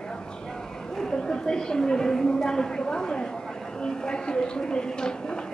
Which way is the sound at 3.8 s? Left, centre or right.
Left.